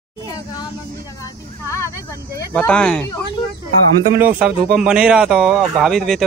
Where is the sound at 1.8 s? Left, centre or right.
Centre.